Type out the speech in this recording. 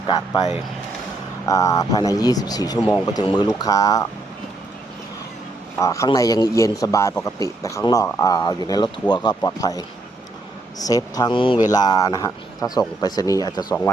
กาศไป ภายใน 24 ชั่วโมงไปถึงมือลูกค้า ข้างในยังเย็นสบายปกติ แต่ข้างนอกอยู่ในรถทัวร์ก็ปลอดภัย save ทั้งเวลานะฮะ ถ้าส่งไปรษณีย์อาจจะ 2 วัน